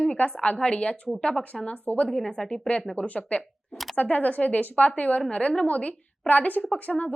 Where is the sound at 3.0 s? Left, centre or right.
Left.